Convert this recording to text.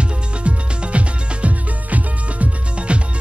(no speech)